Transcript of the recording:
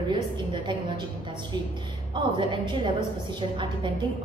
Careers in the technology industry. All of the entry-level positions are depending.